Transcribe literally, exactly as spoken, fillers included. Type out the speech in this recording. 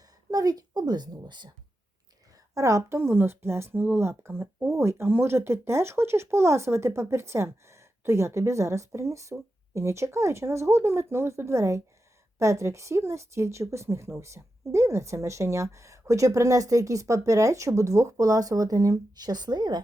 Навіть облизнулося. Раптом воно сплеснуло лапками. Ой, а може, ти теж хочеш поласувати папірцем? То я тобі зараз принесу. І, не чекаючи на згоду, метнулась до дверей. Петрик сів на стільчик, усміхнувся. Дивне це мишеня. Хоче принести якийсь папірець, щоб удвох поласувати ним. Щасливе.